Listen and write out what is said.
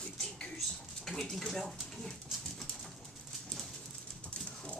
Tinkers. Come here, Tinkerbell. Come here.